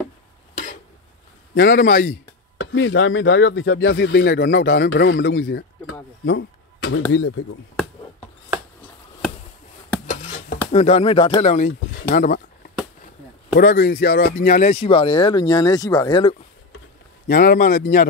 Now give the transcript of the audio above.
ညာနာဓမ္မကြီးမင်းဒါရောတေချာပြန်စီသိမ့်လိုက်တော့နောက်ဒါနဲ့ဘယ်တော့မှမလုံးမိစေနဲ့ တင်ပါဗျာ နော်။အမေဘေးလက်ဖိတ်ကုန်။ဒါမင်းဒါထက်လောင်လေးညာဓမ္မဘုရားကိုရင်ဆရာတော်ပညာလည်းရှိပါတယ်လို့ဉာဏ်လည်းရှိပါတယ်လို့ညာနာဓမ္မနဲ့ပညာ။